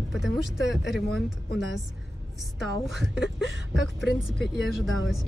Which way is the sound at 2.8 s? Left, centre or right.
Centre.